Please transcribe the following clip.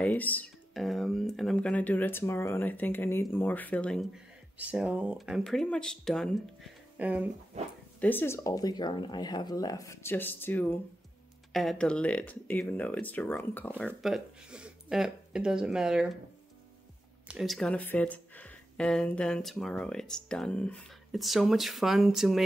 Ice, and I'm gonna do that tomorrow, and I think I need more filling, so I'm pretty much done. This is all the yarn I have left just to add the lid, even though it's the wrong color, but it doesn't matter. It's gonna fit, and then tomorrow it's done. It's so much fun to make.